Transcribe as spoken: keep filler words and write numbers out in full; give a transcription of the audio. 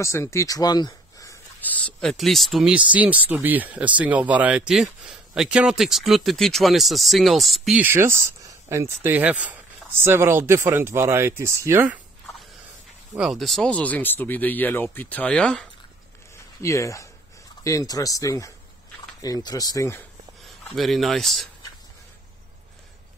And each one, at least to me, seems to be a single variety. I cannot exclude that each one is a single species and they have several different varieties here. Well, this also seems to be the yellow pitaya. Yeah, interesting, interesting, very nice.